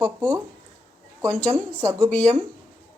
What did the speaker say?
పప్పు, కొంచెం సగ్గుబియ్యం.